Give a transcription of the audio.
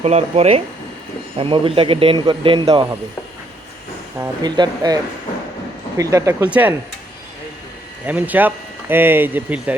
খোলার পরে মোবিলটাকে ড্রেন দেওয়া হবে। ফিল্টারটা খুলছেন আমিন সাহেব? এই যে ফিল্টার।